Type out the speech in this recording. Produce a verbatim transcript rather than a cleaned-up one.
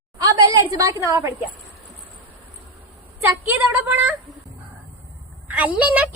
ആ ബെല്ലടിച്ച് ബാക്കി നാളെ പഠിക്കാം. ചക്കി, എവിടെ പോണ? അല്ല, ഞാൻ.